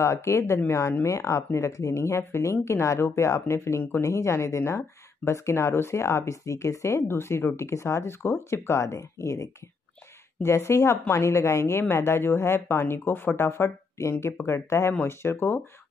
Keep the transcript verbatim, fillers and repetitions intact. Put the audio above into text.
के दरमियान में आपने रख लेनी है फिलिंग। किनारों पे आपने फिलिंग को नहीं जाने देना, बस किनारों से आप इस तरीके से दूसरी रोटी के साथ इसको चिपका दें। ये देखें, जैसे ही आप पानी लगाएंगे मैदा जो है पानी को फटाफट यानी कि पकड़ता है मॉइस्चर को।